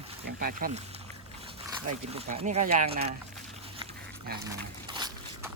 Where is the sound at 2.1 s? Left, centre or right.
Centre.